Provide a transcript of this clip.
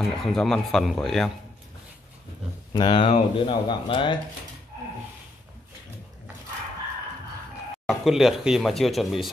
Không dám ăn phần của em. Nào, đứa nào gặm đấy. Quyết liệt khi mà chưa chuẩn bị.